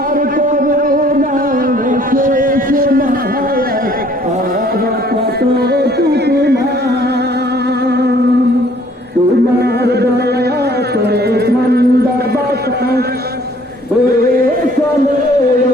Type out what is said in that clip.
করুণা শেষ মায়া আর কত তোমার দয়াতে ঠান্ডা বাতাস বয়ে চলে।